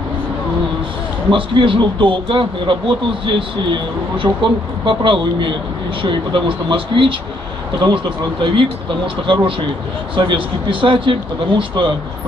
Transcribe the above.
В Москве жил долго и работал здесь. И, в общем, он по праву имеет еще и потому, что москвич, потому что фронтовик, потому что хороший советский писатель, потому что